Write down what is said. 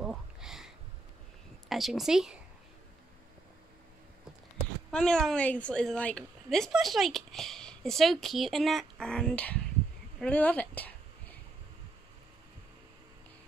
As you can see, Mommy Long Legs is like, this plush like is so cute in that, and I really love it.